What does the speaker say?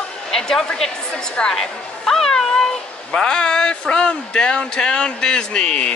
And don't forget to subscribe. Bye! Bye from Downtown Disney.